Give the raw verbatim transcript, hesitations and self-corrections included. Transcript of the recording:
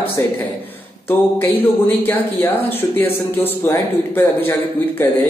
Upset है। तो कई लोगों ने क्या किया, श्रुति हासन के उस पुराने ट्वीट पर अभी जाके ट्वीट कर रहे हैं।